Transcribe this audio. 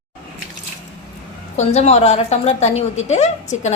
கொஞ்சமாக ஒரு அரை டம்ளர் தண்ணி ஊற்றிட்டு சிக்கனை.